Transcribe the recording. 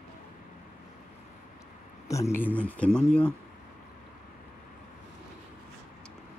Dann gehen wir ins Dämmern hier.